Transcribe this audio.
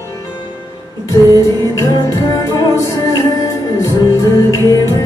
तेरी धड़कनों से है जिंदगी।